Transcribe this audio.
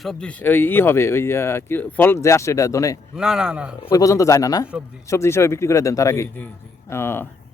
সবজি। ওই ই হবে, ওই কি ফল যে আসছে এটা ধনে? না না না, ওই পর্যন্ত যায় না? না, সবজি। সবজি হিসাবে বিক্রি করে দেন তার আগে। জি জি।